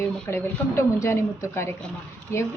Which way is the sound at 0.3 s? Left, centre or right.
Left.